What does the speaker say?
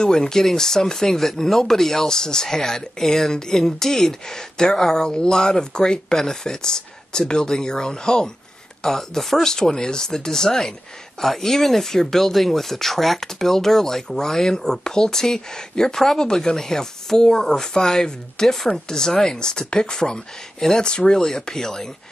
And getting something that nobody else has had. And indeed, there are a lot of great benefits to building your own home. The first one is the design. Even if you're building with a tract builder like Ryan or Pulte, you're probably going to have 4 or 5 different designs to pick from, and that's really appealing.